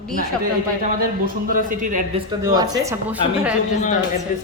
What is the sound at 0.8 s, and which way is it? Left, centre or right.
A man's voice, right.